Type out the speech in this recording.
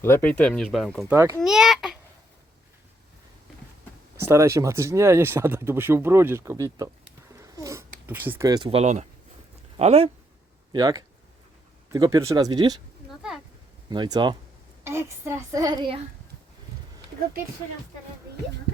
Lepiej tym niż BM-ką, tak? Nie! Staraj się, Matyś, nie siadaj tu, bo się ubrudzisz, kobito. Tu wszystko jest uwalone. Ale jak? Ty go pierwszy raz widzisz? No tak. No i co? Ekstra serio. Tylko pierwszy raz teraz widzisz?